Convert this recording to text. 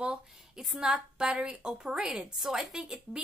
It's not battery operated. So I think it